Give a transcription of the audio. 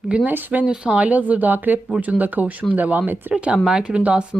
Güneş Venüs hali hazırda Akrep Burcu'nda kavuşum devam ettirirken Merkür'ün de aslında